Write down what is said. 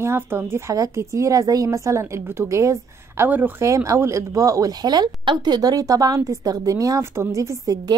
في تنظيف حاجات كتيرة زي مثلا البوتاجاز أو الرخام أو الاطباق والحلل، أو تقدري طبعا تستخدميها في تنظيف السجاد.